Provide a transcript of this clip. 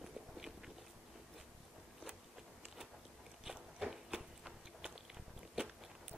(no speech)